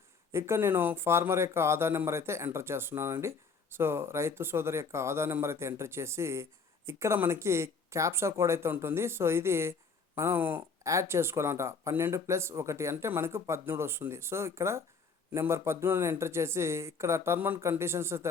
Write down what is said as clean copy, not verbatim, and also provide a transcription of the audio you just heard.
ఇక్కడ నేను ఫార్మర్ యొక్క ఆధార్ నెంబర్ అయితే ఎంటర్ చేస్తున్నానండి. సో రైతు సోదరి యొక్క ఆధార్ నెంబర్ అయితే ఎంటర్ చేసి ఇక్కడ మనకి క్యాప్చా కోడ్ అయితే ఉంటుంది. సో ఇది మనం యాడ్ చేసుకోవాలంట. 12 + 1 అంటే మనకు 13 వస్తుంది. సో ఇక్కడ నెంబర్ 13 ఎంటర్ చేసి ఇక్కడ term and conditions అయితే.